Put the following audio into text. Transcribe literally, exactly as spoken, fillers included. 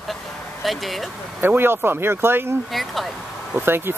They did. And where y'all from? Here in Clayton? Here in Clayton. Well, thank you.